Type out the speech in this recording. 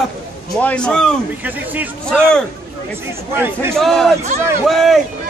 Why not? True. Because it's his plan. Sir, it's his way. It's God's way.